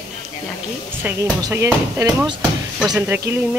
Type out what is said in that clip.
Y aquí seguimos. Hoy tenemos pues entre kilo y medio.